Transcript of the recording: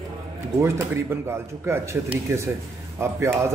गोश्त तकरीबन गाल चुका है अच्छे तरीके से। अब प्याज।